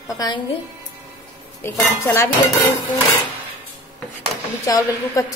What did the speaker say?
पकाएंगे। एक बार हम चला भी लेते हैं इसको। अभी चावल बिल्कुल कच्चे।